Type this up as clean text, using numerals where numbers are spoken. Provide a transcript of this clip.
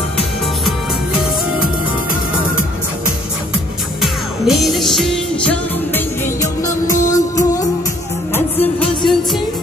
你的世界美女有那么多，但是好像。